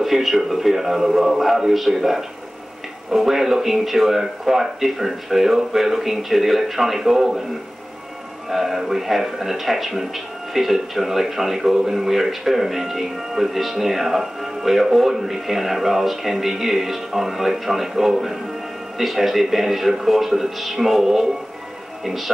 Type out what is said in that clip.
The future of the pianola roll, how do you see that? Well, we're looking to a quite different field. We're looking to the electronic organ. We have an attachment fitted to an electronic organ. We are experimenting with this now, where ordinary piano rolls can be used on an electronic organ. This has the advantage, of course, that it's small in